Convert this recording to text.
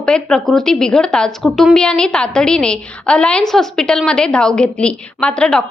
झोपेत प्रकृती बिघडताच कुटुंबियांनी तातडीने अलायन्स हॉस्पिटलमध्ये धाव घेतली. मात्र.